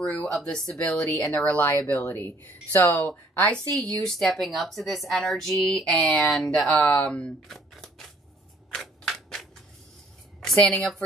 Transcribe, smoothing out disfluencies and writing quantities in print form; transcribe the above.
Of the stability and the reliability. So I see you stepping up to this energy and standing up for